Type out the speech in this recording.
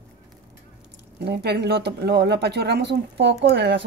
Lo apachurramos un poco de las